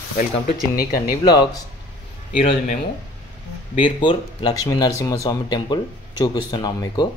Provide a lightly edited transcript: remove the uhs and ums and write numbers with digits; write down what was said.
Welcome to Chinni Kanni vlogs. ఈరోజు మేము Birpur Lakshmi Narasimhaswamy temple చూపిస్తున్నాం మీకు.